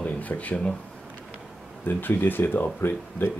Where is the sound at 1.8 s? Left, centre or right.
Left.